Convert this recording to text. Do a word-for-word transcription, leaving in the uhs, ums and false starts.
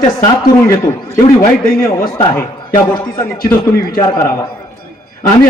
ते साफ करून घेतो. एवढी वाईट दयनीय अवस्था आहे. या गोष्टीचा निश्चितच तुम्ही विचार करावा. आम्ही.